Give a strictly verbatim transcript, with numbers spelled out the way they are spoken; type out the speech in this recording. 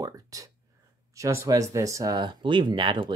She also has this, uh, I believe Natalie.